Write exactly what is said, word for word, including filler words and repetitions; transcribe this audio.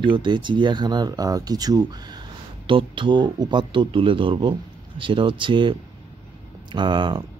ভিডিওতে চিড়িয়াখানার কিছু তথ্য উপাত্ত তুলে ধরব। সেটা হচ্ছে।